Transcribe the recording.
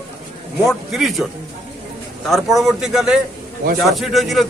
মোট 30 জন। তার পরবর্তীকালে চার্জশিট হয়েছিল।